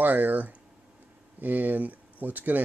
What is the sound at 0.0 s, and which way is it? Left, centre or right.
Speech, right.